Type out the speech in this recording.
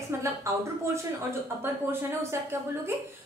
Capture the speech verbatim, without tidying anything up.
मतलब outer portion और जो अपर पोर्शन है उसे आप क्या बोलोगे?